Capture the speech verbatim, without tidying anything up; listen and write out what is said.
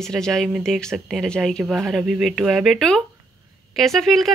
इस रजाई में देख सकते हैं, रजाई के बाहर अभी बेटू आया। बेटू कैसा फील कर?